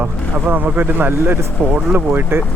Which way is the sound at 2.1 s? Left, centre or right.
Right.